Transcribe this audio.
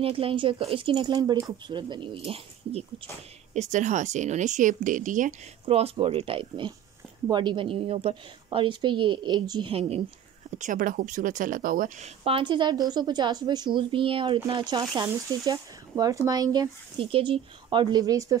Neckline check, इसकी neckline बड़ी खूबसूरत बनी हुई है। ये कुछ इस तरह से इन्होंने शेप दे दी है, cross body type में बॉडी बनी हुई है ऊपर, और इस पर ये एक जी हैंगिंग अच्छा बड़ा खूबसूरत सा लगा हुआ है। 5250 रुपये शूज़ भी हैं और इतना अच्छा सेमी स्टिच है, वर्थ बाइंग है, ठीक है जी। और डिलीवरी इस पर।